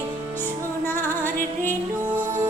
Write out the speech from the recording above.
সোনার রেণু।